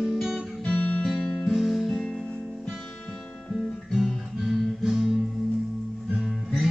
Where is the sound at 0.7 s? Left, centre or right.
Left.